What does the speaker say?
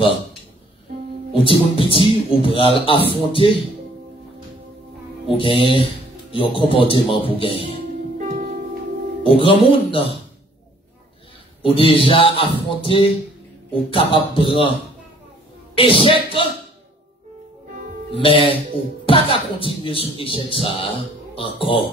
Ou timoun piti, ou pral afwonte, ou genyen yon konpòteman pou genyen. Ou granmoun, ou deja afwonte, ou kapab pran echèk, men ou pa ka kontinye sou echèk sa a ankò.